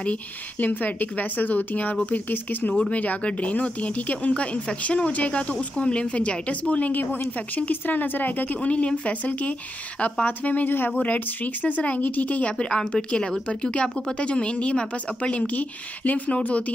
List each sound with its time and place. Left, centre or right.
0.0 s speech: left
6.9 s speech: left